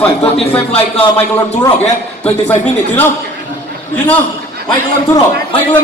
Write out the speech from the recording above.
25 like Michael Learns to Rock, ya? 25 minutes, you know? You know? Michael Learns to Rock. Michael.